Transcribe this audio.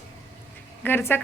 घरचा.